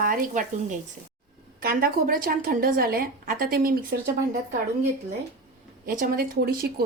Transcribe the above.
बारीक वाटून घ्यायचं. कांदा खोबरं छान थंड झालंय. आता ते मी मिक्सरच्या भांड्यात काढून घेतलंय. याच्यामध्ये थोडीशी.